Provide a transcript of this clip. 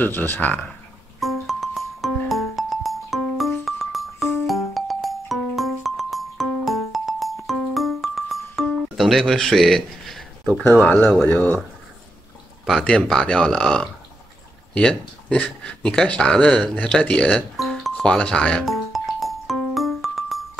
之差。等这回水都喷完了，我就把电拔掉了啊！耶，你干啥呢？你还在底下划了啥呀？